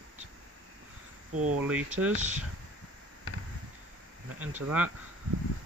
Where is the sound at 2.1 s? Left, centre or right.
Centre.